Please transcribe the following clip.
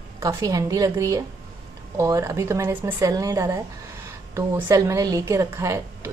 काफ़ी हैंडी लग रही है। और अभी तो मैंने इसमें सेल नहीं डाला है, तो सेल मैंने लेके रखा है। तो।